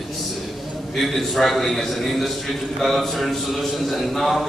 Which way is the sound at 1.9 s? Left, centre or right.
Centre.